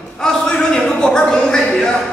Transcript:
啊，所以说你们过分不能太紧。